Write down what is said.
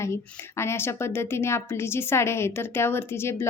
आणि अशा पद्धतीने आपली जी साडी आहे तर त्यावरती जे